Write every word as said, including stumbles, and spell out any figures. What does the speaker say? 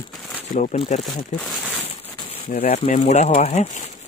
चलो ओपन करते हैं फिर। रैप में मुड़ा हुआ है।